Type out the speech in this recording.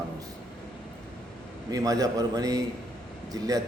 माणूस. मी माझ्या परभणी जिल्ह्यात.